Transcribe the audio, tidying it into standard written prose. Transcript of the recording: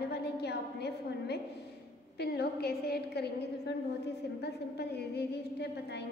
वाले हैं कि आप अपने फ़ोन में पिन लॉक कैसे ऐड करेंगे। तो फ्रेंड बहुत ही simple simple easy easy step बताएंगे।